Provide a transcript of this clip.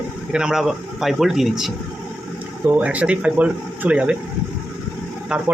এখানে আমরা 5 ভোল্ট দিয়ে দিচ্ছি। তো একসাথেই 5 ভোল্ট চলে যাবে। তারপর।